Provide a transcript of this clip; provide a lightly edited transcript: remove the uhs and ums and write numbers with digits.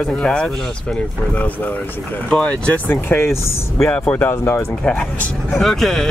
In cash. We're not spending $4,000 in cash. But just in case, we have $4,000 in cash. Okay.